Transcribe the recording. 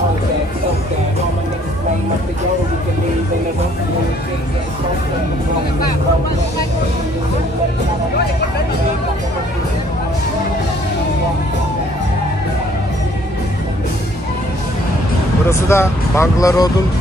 Burası da Bangla Road'un.